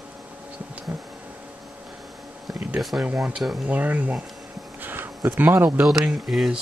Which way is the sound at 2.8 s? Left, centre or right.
Centre.